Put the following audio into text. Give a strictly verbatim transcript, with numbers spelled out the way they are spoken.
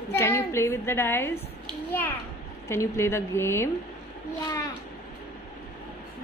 Can you play with the dice? Yeah. Can you play the game? Yeah.